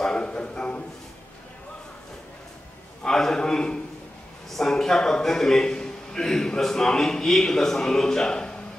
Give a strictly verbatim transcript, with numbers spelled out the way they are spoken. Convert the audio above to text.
स्वागत करता हूं। आज हम संख्या पद्धति में प्रश्नावली एक दशमलव चार।